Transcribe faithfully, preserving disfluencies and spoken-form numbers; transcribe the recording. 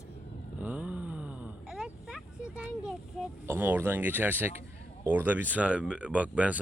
Aa. Evet, bak şuradan geçebiliriz. Ama oradan geçersek orada bir sağ, bak ben.